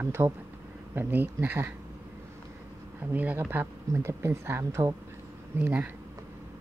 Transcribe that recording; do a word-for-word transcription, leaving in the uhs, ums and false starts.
ทบแบบนี้นะคะ แบบนี้แล้วก็พับมันจะเป็นสามทบ นี่นะ